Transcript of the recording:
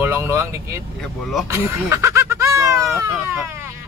Bolong doang dikit. Ya bolong.